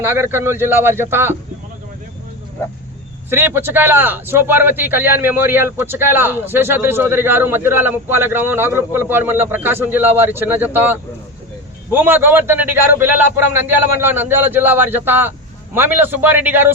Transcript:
నాగర్ కర్నూలు జిల్లా వారి జత. శ్రీ పుచ్చకాయల శివపార్వతి కళ్యాణ్ మెమోరియల్ పుచ్చకాయల శేషాద్రి చౌదరి గారు, మద్దిరాల ముప్పాల గ్రామం, నాగులుప్పలపాడు మండలం, ప్రకాశం జిల్లా వారి చిన్న జత. భూమా గోవర్ధన్ రెడ్డి గారు, బిల్లలాపురం, నంద్యాల మండలం, నంద్యాల జిల్లా వారి జత. మామిళ్ళ సుబ్బారెడ్డి గారు,